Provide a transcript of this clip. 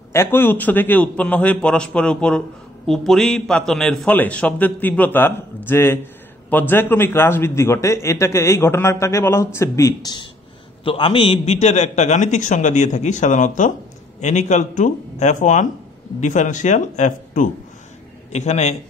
একই উৎস থেকে উৎপন্ন হয়ে পরস্পরের উপরিপাতনের ফলে শব্দের তীব্রতার যে পর্যায়ক্রমিক হ্রাস বৃদ্ধি ঘটে, এই ঘটনাটাকে বলা হচ্ছে বিট। তো আমি বিটের একটা গাণিতিক সংজ্ঞা দিয়ে থাকি সাধারণত n equal to F1 differential F2। এখানে।